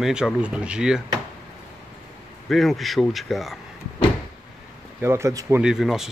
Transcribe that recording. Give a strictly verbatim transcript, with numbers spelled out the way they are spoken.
À luz do dia. Vejam que show de carro. Ela está disponível em nosso